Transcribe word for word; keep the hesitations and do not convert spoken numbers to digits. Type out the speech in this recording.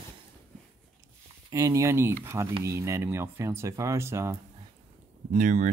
And the only part of the anatomy I've found so far is uh, numerous.